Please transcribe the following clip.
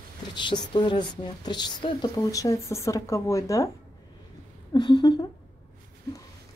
36 размер. 36 это получается 40-й, да?